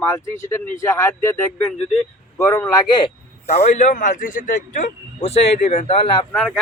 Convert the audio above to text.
Mulching শিটের নিচে হাত দিয়ে দেখবেন, যদি গরম লাগে তাহলেও মালচিং শিটটা একটু উঁচিয়ে দিবেন, তাহলে আপনার।